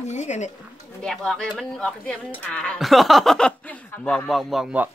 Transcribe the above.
หีกันเนี่ย แดบออกเลย มันออกเสีย มัน မွၵ်ႈ မွၵ်ႈ မွၵ်ႈ မွၵ်ႈ။